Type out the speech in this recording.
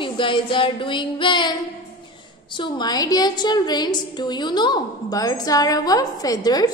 You guys are doing well. So my dear children, do you know birds are our feathered